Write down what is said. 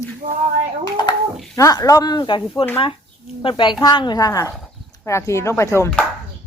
เนาะ ลมกับขี้ฝุ่นมา เพิ่นแปลงทางอยู่ทางหั่น เพิ่นเอาขี้ดินลงไปถม